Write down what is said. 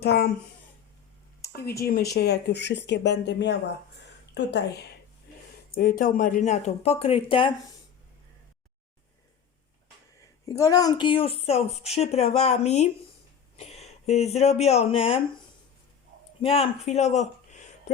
Tam. I widzimy się, jak już wszystkie będę miała tutaj tą marynatą pokryte. Golonki już są z przyprawami zrobione. Miałam chwilowo